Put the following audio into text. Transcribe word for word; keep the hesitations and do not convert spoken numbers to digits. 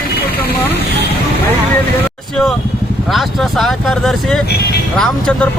రాష్ట్ర సహాయ కార్యదర్శి రామచంద్ర.